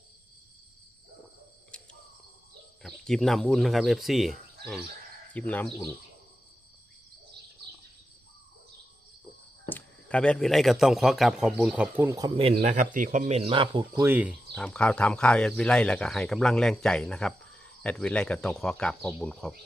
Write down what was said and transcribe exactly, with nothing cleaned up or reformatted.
ครับจิบน้ำอุ่นนะครับ FC จิบน้ำอุ่น ครับแอดวิไลก็ต้องขอกราบขอบบุญขอบคุณคอมเมนต์นะครับที่คอมเมนต์มาพูดคุยถามข่าวถามข่าวแอดวิไลแล้วก็ให้กำลังแรงใจนะครับแอดวิไลก็ต้องขอกราบขอบบุญขอบ